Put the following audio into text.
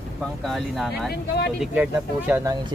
Pangkalinangan. So declared na po siya ng